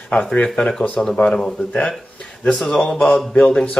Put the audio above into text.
Three of Pentacles on the bottom of the deck. This is all about building.